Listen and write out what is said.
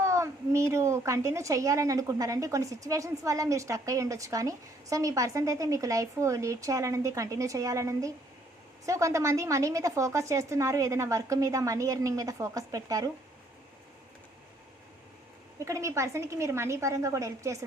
మీరు కంటిన్యూ చేయాలని అనుకుంటున్నారంటే కొన్ని సిచ్యువేషన్స్ వల్ల మీరు స్టక్ అయ్యి ఉండొచ్చు, కానీ సో మీ పర్సన్ అయితే మీకు లైఫ్ లీడ్ చేయాలనుంది, కంటిన్యూ చేయాలనుంది. సో కొంతమంది మనీ మీద ఫోకస్ చేస్తున్నారు, ఏదైనా వర్క్ మీద, మనీ ఎర్నింగ్ మీద ఫోకస్ పెట్టారు. ఇక్కడ మీ పర్సన్కి మీరు మనీ పరంగా కూడా హెల్ప్ చేసి.